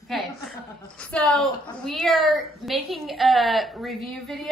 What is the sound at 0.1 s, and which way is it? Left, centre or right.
A woman's voice, centre.